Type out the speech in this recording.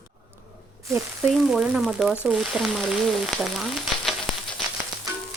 எப்பயும் போல் நம்ம தோசை ஊற்றுற மாதிரியே ஊற்றலாம்.